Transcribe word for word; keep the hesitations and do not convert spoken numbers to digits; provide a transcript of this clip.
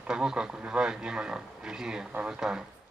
Того, как убивают демонов другие аватары.